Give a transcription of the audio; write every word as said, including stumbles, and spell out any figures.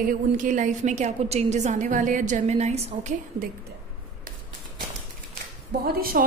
उनके लाइफ में क्या कुछ चेंजेस आने वाले हैं जेमिनाइज। ओके, देखते हैं। बहुत ही शॉर्ट।